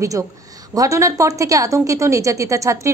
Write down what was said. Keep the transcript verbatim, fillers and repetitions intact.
অভিযোগ। ঘটনার পর থেকে আতঙ্কিত নির্যাতিতা ছাত্রীর।